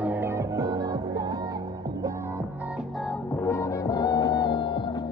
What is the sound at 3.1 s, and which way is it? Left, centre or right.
Music, centre.